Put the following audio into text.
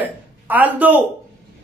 Although.